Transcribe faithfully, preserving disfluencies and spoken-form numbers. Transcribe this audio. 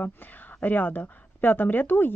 ряда. В пятом ряду.